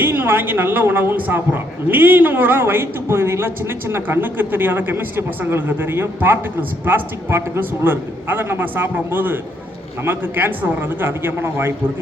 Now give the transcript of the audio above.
மீன் வாங்கி நல்ல உணவுன்னு சாப்பிட்றோம். மீனோட வயிற்று பகுதியில் சின்ன சின்ன கண்ணுக்கு தெரியாத கெமிஸ்ட்ரி பசங்களுக்கு தெரியும் particles, plastic particles உள்ளே இருக்குது. அதை நம்ம சாப்பிடும்போது நமக்கு கேன்சர் வர்றதுக்கு அதிகமான வாய்ப்பு இருக்குது.